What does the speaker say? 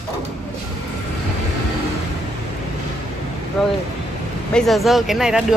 Rồi bây giờ dơ cái này ra đường.